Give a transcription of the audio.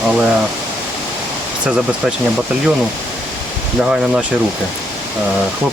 Але все забезпечення батальйону лягає на наші руки. Хлопці.